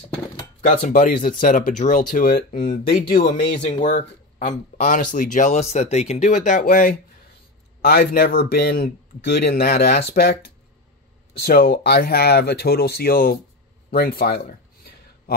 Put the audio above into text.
I've got some buddies that set up a drill to it, and they do amazing work. I'm honestly jealous that they can do it that way. I've never been good in that aspect, so I have a TotalSeal ring filer.